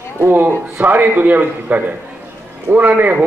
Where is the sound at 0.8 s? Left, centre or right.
Right.